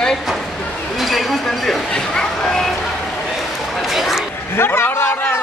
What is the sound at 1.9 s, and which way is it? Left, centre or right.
Speech, centre.